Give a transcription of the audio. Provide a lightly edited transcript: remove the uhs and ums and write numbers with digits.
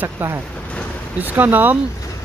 सकता है। इसका नाम।